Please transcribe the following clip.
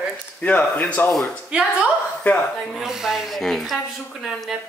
Ja, Prins Albert. Ja, toch? Ja. Lijkt me heel pijnlijk. Ik ga even zoeken naar een nep.